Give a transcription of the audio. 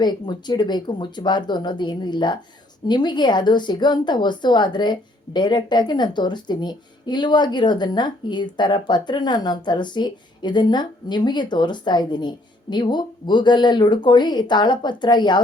ಮುಚ್ಚಿಡಬೇಕು, ಮುಚ್ಚಬಾರ್ದು ಅನ್ನೋದು ಏನೂ ಇಲ್ಲ. ನಿಮಗೆ ಅದು ಸಿಗೋವಂಥ ವಸ್ತು ಆದರೆ ಡೈರೆಕ್ಟಾಗಿ ನಾನು ತೋರಿಸ್ತೀನಿ. ಇಲ್ಲವಾಗಿರೋದನ್ನು ಈ ಥರ ಪತ್ರನ ನಾನು ತರಿಸಿ ಇದನ್ನು ನಿಮಗೆ ತೋರಿಸ್ತಾ ಇದ್ದೀನಿ. ನೀವು ಗೂಗಲಲ್ಲಿ ಹುಡ್ಕೊಳ್ಳಿ, ತಾಳಪತ್ರ ಯಾವ.